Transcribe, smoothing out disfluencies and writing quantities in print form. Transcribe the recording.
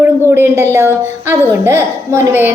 കൂടെ ഉണ്ടല്ലോ. അതുകൊണ്ട് മോന്.